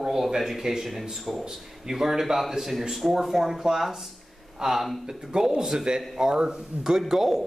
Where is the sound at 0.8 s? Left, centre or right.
Centre.